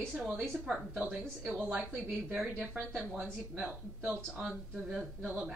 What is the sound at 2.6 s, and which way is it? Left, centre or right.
Speech, centre.